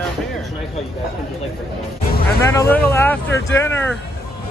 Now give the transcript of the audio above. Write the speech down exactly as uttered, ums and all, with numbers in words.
And then a little after dinner,